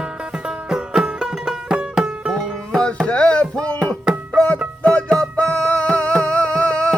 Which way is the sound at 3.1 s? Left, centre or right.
Left.